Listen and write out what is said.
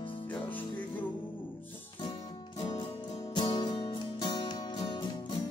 Тяжкий груз.